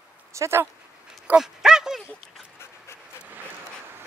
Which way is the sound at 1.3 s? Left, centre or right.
Centre.